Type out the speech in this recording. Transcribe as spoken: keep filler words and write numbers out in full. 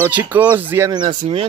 Chicos, día de nacimiento.